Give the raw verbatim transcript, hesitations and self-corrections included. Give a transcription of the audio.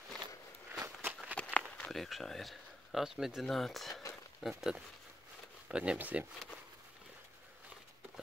Priekšā ir apsmidzināts. Un tad paņemsim.